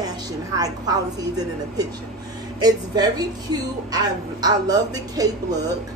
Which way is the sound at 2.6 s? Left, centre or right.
Centre.